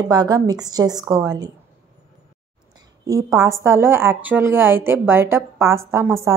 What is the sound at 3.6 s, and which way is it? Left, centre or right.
Speech, centre.